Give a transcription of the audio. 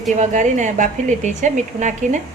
વઘારીને બાફી લીધી છે મીઠું નાખીને.